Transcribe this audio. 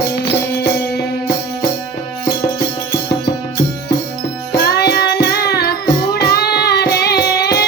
કાયાના કુડા રે.